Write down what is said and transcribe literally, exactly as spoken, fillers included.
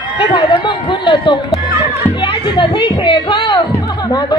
Cái thằng đó mong kun là tổng. Ya chỉ là thấy khỏe không?